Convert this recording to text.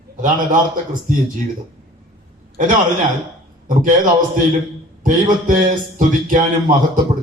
അതാണ് യഥാർത്ഥ ക്രിസ്തീയ ജീവിതം എന്ന് പറഞ്ഞാൽ നമുക്ക് ഏതവസ്ഥയിലും ദൈവത്തെ സ്തുതിക്കാനും മഹത്വപ്പെടുത്താനും.